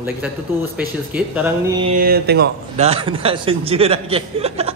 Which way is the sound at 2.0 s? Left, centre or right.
Right.